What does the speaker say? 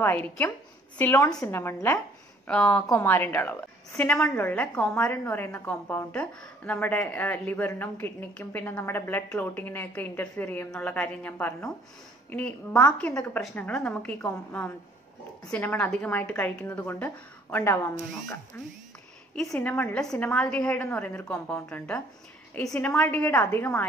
ആയിരിക്കും സിലോൺ സിന്നമണിലെ കൊമാരിൻ്റെ അളവ്. സിനമണിലുള്ള കൊമാരിൻ എന്ന് പറയുന്ന കോമ്പൗണ്ട് നമ്മുടെ ലിവറിനും കിഡ്നിക്കും പിന്നെ നമ്മുടെ ബ്ലഡ് ക്ലോട്ടിങ്ങിനെയൊക്കെ ഇന്റർഫിയർ ചെയ്യും എന്നുള്ള കാര്യം ഞാൻ പറഞ്ഞു. ഇനി ബാക്കി എന്തൊക്കെ പ്രശ്നങ്ങൾ നമുക്ക് ഈ സിനമൺ അധികമായിട്ട് കഴിക്കുന്നത് കൊണ്ട് ഉണ്ടാവാമെന്ന് നോക്കാം. ഈ സിനമണിൽ സിനമാൽഡിഹൈഡ് എന്ന് പറയുന്നൊരു കോമ്പൗണ്ട് ഉണ്ട്. ഈ സിനമാൽഡിഹൈഡ് അധികമായ